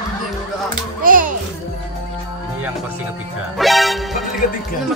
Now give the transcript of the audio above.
Ini yang versi ketiga. Versi ketiga.